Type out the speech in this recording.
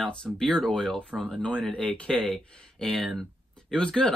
Out some beard oil from Anointed AK, and it was good.